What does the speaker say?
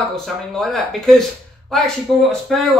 or something like that, because I actually bought a spare